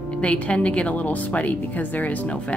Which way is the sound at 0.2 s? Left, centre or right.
Left.